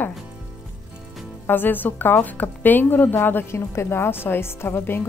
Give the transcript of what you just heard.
Às vezes o cal fica bem grudado aqui no pedaço, ó, esse tava bem